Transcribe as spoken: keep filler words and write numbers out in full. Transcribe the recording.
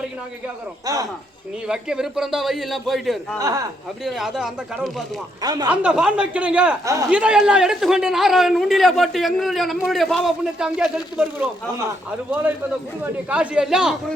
நாங்க கேக்குறோம். நீ வைக்க விருப்பம் தான் வை, எல்லாம் போயிட்டே இரு. அப்படியே அத அந்த கடவுள் பாத்துவான். அந்த பான்மைக்கிடுங்க இதையெல்லாம் எடுத்துக்கொண்டு நாராயணன் உண்டியிலே போட்டு எங்களுடைய நம்மளுடைய பாவ புண்ணியத்தை அங்கே செலுத்தி வருகிறோம். அது போல இப்ப இந்த குடும்ப வேண்டிய காசு எல்லாம்.